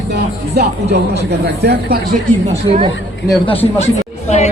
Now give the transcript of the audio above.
Za udział w naszych atrakcjach, także i w naszej maszynie.